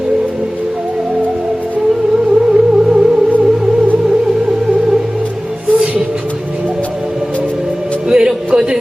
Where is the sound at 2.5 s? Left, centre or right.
Centre.